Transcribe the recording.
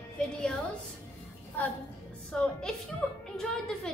Videos. So if you enjoyed the video,